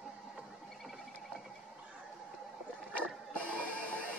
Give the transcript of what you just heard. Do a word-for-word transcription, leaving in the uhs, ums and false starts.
(no speech)